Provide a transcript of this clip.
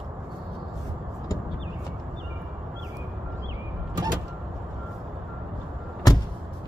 (no speech)